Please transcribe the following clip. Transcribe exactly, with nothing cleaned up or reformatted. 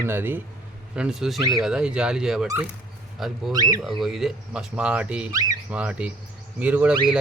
ఉన్నది ఫ్రెండ్స్, చూసిండ్రు కదా. ఈ జాలి చేయబట్టి అది పోదు. అగో ఇదే మా స్మార్టీ స్మార్టీ. మీరు కూడా వీలై.